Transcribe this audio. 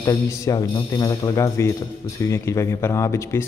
Tela inicial, ele não tem mais aquela gaveta. Você vem aqui, ele vai vir para uma aba de pesquisa.